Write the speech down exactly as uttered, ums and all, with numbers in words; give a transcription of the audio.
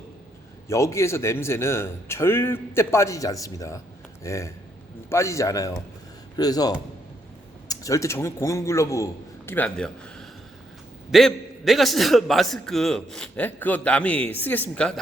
여기에서 냄새는 절대 빠지지 않습니다. 예, 빠지지 않아요. 그래서 절대 정용, 공용 글러브 끼면 안 돼요. 내 내가 쓰는 마스크, 예? 그거 남이 쓰겠습니까?